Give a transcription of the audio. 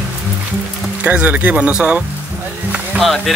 गाइजहरूले के भन्नु छ अब?